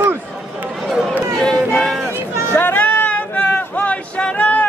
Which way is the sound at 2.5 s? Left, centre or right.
Left.